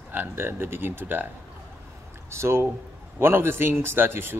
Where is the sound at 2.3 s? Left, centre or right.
Right.